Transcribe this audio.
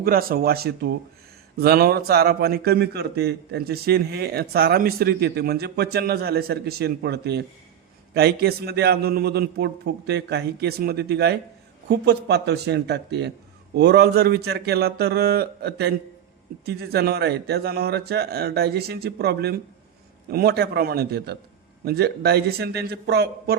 उग्र असा वास येतो. जनावर चारा पाणी कमी करते, त्यांचे शेण हे चारा मिश्रित येते, म्हणजे पचन न झाल्यासारखे शेण पडते. काही केसमध्ये अधूनमधून पोट फुगते, काही केसमध्ये ती गाय खूपच पातळ शेण टाकते. ओव्हरऑल जर विचार केला तर ती जी जनावर आहे त्या जनावराच्या डायजेशनची प्रॉब्लेम मोठ्या प्रमाणात येतात, म्हणजे डायजेशन त्यांचे प्रॉपर.